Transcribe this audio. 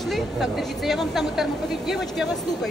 Так, держіться, я вам там у термопакет. Дівчатки, я вас слухаю.